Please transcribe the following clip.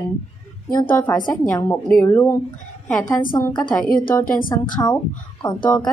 Nhưng tôi phải xác nhận một điều luôn, Hà Thanh Xuân có thể yêu tôi trên sân khấu, còn tôi có.